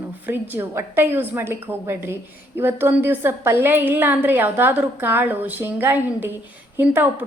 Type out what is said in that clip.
Fridge ಒಟ್ಟೆ use ಮಾಡ್ಲಿಕ್ಕೆ ಹೋಗಬೇಡ್ರಿ. ಇವತ್ತೊಂದು ದಿವಸ ಪಲ್ಯ ಇಲ್ಲ ಅಂದರೆ ಯಾವುದಾದ್ರೂ ಕಾಳು, ಶೇಂಗಾ ಹಿಂಡಿ ಇಂಥವು.